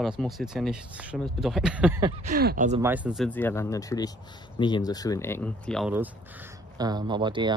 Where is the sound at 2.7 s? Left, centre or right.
Centre.